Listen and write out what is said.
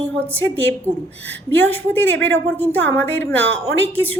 হচ্ছে দেবগুরু। বৃহস্পতি দেবের ওপর কিন্তু আমাদের অনেক কিছু।